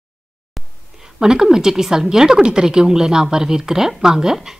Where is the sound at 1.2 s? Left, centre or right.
Centre.